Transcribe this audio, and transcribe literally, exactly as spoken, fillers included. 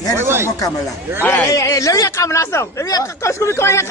Hear the song for Kamala. Yeah, yeah, yeah. Let me hear Kamala song. Let me hear, come, come, come here.